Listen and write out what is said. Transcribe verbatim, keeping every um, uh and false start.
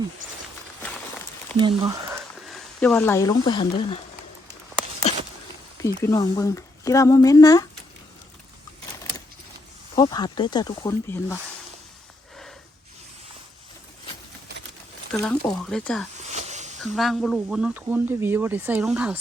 เงินบ่ อย่าว่าไหลลงไปหันเด้อนะ พี่พี่น้องเบิ่งกีฬาโมเมนต์นะ พอผัดเด้อจ้ะทุกคนพี่เห็นบ่ กำลังออกเลยจ้ะ ข้างล่างบ่รู้บ่เนาะทุกคนที่วีบ่ได้ใส่รองเท้า